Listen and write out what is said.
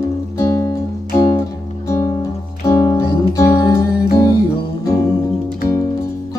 And carry on.